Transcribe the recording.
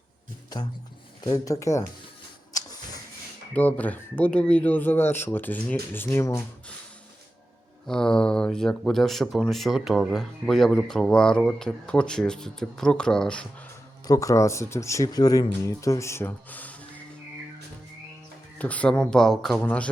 Так, та й таке. Добре, буду відео завершувати. Зніму, як буде все повністю готове. Бо я буду проварувати, почистити, прокрашу, прокрасити, вчіплю ремні, то все. Так само балка, вона ж.